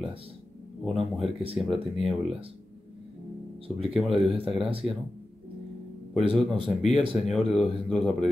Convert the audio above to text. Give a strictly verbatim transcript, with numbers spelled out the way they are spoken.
Una mujer que siembra tinieblas. Supliquémosle a Dios esta gracia, ¿no? Por eso nos envía el Señor de dos en dos a predicar.